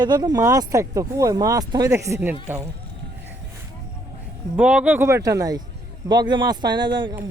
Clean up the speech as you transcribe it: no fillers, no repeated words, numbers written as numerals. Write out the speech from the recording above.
এটা তো মাছ থাকতো, কই মাছ তো আমি দেখছি না একটাও। বগও খুব একটা নাই, বক যে মাছ পায় না।